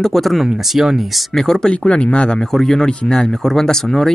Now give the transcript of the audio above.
Cuatro nominaciones: Mejor Película Animada, Mejor Guión Original, Mejor Banda Sonora y